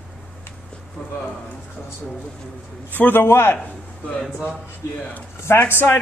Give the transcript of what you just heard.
For the what? Yeah. Backside.